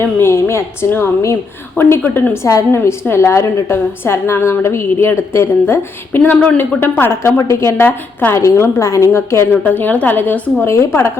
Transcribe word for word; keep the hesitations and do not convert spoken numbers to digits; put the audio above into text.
മേമയും അച്ഛനും അമ്മയും ഉണ്ണിക്കുട്ടനും ശരണും വിഷ്ണു എല്ലാവരും ഉണ്ട് കേട്ടോ. ശരണാണ് നമ്മുടെ വീഡിയോ എടുത്ത് തരുന്നത്. പിന്നെ നമ്മുടെ ഉണ്ണിക്കുട്ടൻ പടക്കം പൊട്ടിക്കേണ്ട കാര്യങ്ങളും പ്ലാനിങ്ങും ഒക്കെ ആയിരുന്നു കേട്ടോ. ഞങ്ങൾ തലേദിവസം കുറേ പടക്കം.